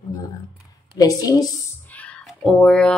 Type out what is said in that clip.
Mga blessings or